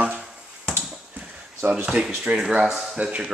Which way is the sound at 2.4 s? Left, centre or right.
Centre.